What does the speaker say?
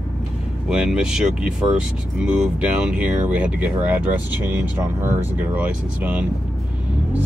When Miss Shoki first moved down here, we had to get her address changed on hers and get her license done.